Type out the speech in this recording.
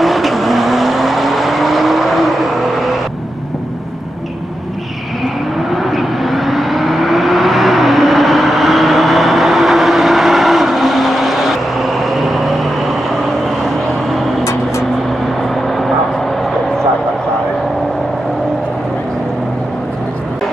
Side by side.